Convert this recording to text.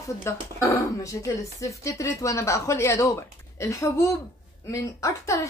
في الظهر. مشاكل الصيف كترت وأنا بقى خلقي يا دوبك. الحبوب من أكتر.